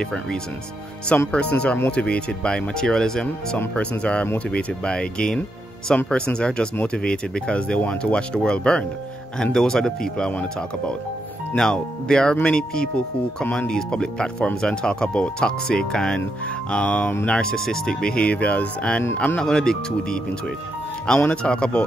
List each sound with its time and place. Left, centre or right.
0.0 s speech: centre
4.0 s speech: left
11.5 s speech: centre; by 13.7 s left
13.7 s speech: centre
19.4 s speech: centre